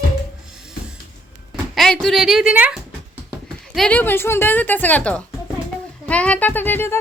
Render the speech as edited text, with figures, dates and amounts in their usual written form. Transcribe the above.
এই তুই রেডি হইতি না? রেডি হবেন, সন্ধ্যা হয়ে যেতেছে গা তো। হ্যাঁ হ্যাঁ, তাড়াতাড়ি রেডি।